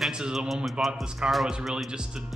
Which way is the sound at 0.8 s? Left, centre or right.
Right.